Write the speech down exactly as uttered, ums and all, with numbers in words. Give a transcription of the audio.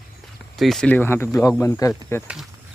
तो इसलिए वहाँ पे ब्लॉग बंद कर दिया था।